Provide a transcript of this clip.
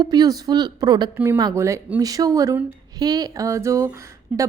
खूप useful product मी मागवलं आहे मिशोवरून. हे जो.